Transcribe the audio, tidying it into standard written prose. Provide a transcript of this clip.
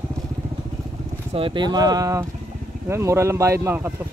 So ito yung mga mura lang bayad mga katrop.